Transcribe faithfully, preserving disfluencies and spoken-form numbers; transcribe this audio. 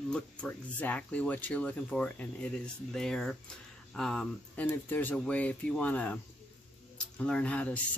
Look for exactly what you're looking for, and it is there. Um, and if there's a way, if you wanna learn how to